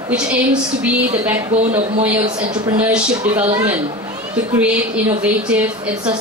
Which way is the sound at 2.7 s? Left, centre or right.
Centre.